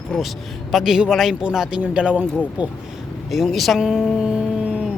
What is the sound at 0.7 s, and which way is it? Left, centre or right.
Speech, centre.